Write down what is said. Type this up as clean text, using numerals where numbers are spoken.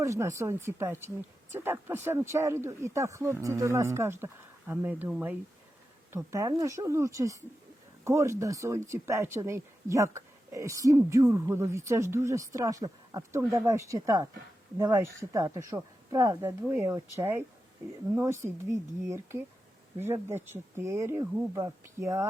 Корж на сонці печений. Це так по сам череду, і так хлопці до нас кажуть. А ми думаємо, то певно, що лучше корж на сонці печений, як сім дюр в голові. Це ж дуже страшно. А потім давай считати, що правда, двоє очей, в носі дві дірки, вже буде чотири, губа п'ять.